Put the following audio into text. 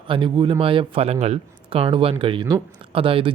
അനുകൂലമായ ഫലങ്ങൾ കാണുവാൻ കഴിയുന്നു. അതായത്.